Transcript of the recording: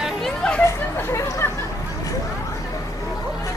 인사해주세요.